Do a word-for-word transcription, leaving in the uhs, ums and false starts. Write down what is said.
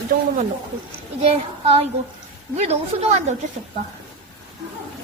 이 정도만 넣고 이제 아 이거 물 너무 소중한데 어쩔 수 없다.